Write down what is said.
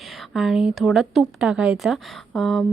आणि थोडं तूप टाकायचा.